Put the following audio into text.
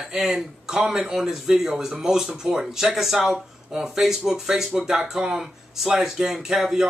And comment on this video is the most important. Check us out on Facebook, facebook.com/gamecaviar.